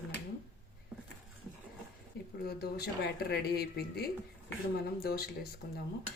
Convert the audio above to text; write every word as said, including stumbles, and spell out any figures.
ఇప్పుడు dosa batter ready అయిపోయింది. ఇప్పుడు మనం దోశలు వేసుకుందాము.